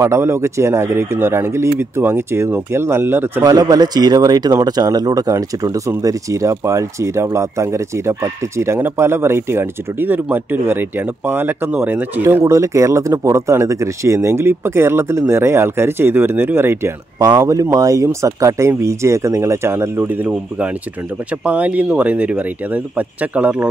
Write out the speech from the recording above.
പടവലമൊക്കെ ചെയ്യാൻ ആഗ്രഹിക്കുന്നവരാണെങ്കിൽ ഈ വിത്ത് വാങ്ങി ചെയ്ത് നോക്കിയാൽ നല്ല റിസൾട്ട്. പല പല ചീര വെറൈറ്റി നമ്മുടെ ചാനലിലൂടെ കാണിച്ചിട്ടുണ്ട്. സുന്ദരി ചീര, പാൽ ചീര, വ്ളാത്താങ്കര ചീര, പട്ടുചീര, അങ്ങനെ പല വെറൈറ്റി കാണിച്ചിട്ടുണ്ട്. ഇതൊരു മറ്റൊരു വെറൈറ്റിയാണ് പാലക്കെന്ന് പറയുന്ന ചീര. ഏറ്റവും കൂടുതൽ കേരളത്തിന് പുറത്താണ് ഇത് കൃഷി ചെയ്യുന്നതെങ്കിൽ ഇപ്പോൾ കേരളത്തിൽ നിറയെ ആൾക്കാർ ചെയ്തു വരുന്ന ഒരു വെറൈറ്റിയാണ്. പാവലും മായയും സക്കാട്ടയും വിജയൊക്കെ നിങ്ങളെ ചാനലിലൂടെ ഇതിനു മുമ്പ് കാണിച്ചിട്ടുണ്ട്. പക്ഷേ പാലി എന്ന് പറയുന്ന ഒരു വെറൈറ്റി, അതായത് പച്ച കളറിലുള്ള